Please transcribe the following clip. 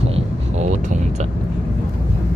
猴硐镇。